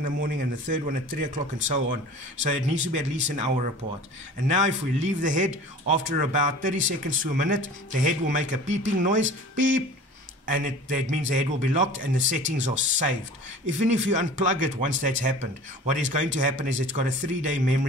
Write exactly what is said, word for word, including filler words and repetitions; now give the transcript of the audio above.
the morning and the third one at three o'clock and so on. So it needs to be at least an hour apart. And now if we leave the head, after about thirty seconds to a minute, the head will make a beeping noise, beep, and it, that means the head will be locked and the settings are saved. Even if you unplug it once that's happened, what is going to happen is it's got a three-day memory.